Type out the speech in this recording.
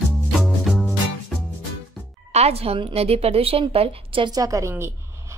आज हम नदी प्रदूषण पर चर्चा करेंगे।